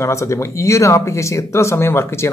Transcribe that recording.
കാണാൻ സാധ്യമാകും. ഈ ഒരു ആപ്ലിക്കേഷൻ എത്ര സമയം വർക്ക് ചെയ്യണം.